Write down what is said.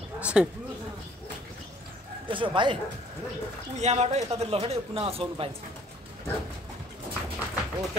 यसो भाइ, ऊ यहाँबाट यतातिर लगेर यो कुनामा छोड्नु पाइन्छ। हो।